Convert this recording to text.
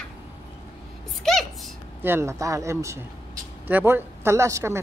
سكتش. يلا تعال امشي. طلعش كاميرا.